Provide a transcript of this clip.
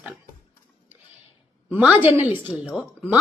మా జర్నలిస్టులలో మా